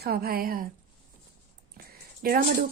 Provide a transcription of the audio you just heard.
ขออภัยค่ะ เดี๋ยวเรามาดู